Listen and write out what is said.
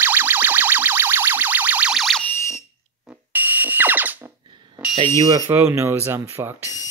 That UFO knows I'm fucked.